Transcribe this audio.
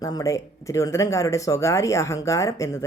നമ്മുടെ തിരുവനന്തപുരംകാരുടെ സ്വകാര്യ അഹങ്കാരം എന്ന്.